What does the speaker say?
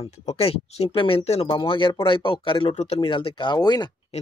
Ok, simplemente nos vamos a guiar por ahí para buscar el otro terminal de cada bobina.